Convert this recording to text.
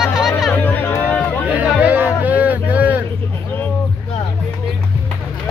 Bien, bien, bien.